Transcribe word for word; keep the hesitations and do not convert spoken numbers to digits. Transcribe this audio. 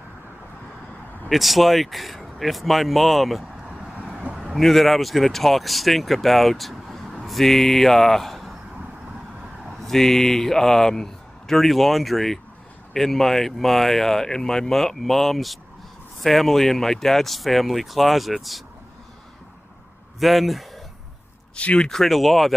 It's like if my mom knew that I was gonna talk stink about the, uh, the, um, dirty laundry in my, my, uh, in my mo- mom's family and my dad's family closets, then she would create a law that